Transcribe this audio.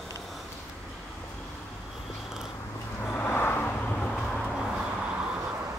(no speech)